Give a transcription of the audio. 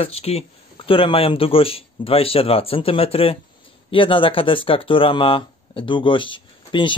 Które mają długość 22 cm. Jedna taka deska, która ma długość 50.